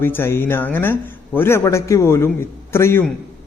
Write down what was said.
China, അങ്ങനെ ഒരെവിടേക്ക് പോലും ഇത്രയും